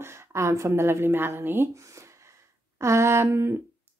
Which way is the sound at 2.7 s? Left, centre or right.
Right.